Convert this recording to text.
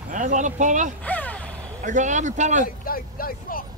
I got the power. I got all the power.